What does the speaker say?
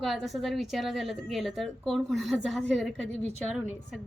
तसं जर विचारलं गेलं तर कोण कोणाला जात वगैरे कधी विचारू नये.